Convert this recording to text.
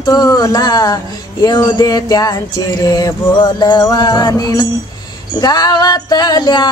तुला येऊ दे त्यांची रे बोलवानी गावातल्या.